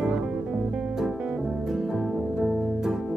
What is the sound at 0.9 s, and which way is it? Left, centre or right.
Music, centre.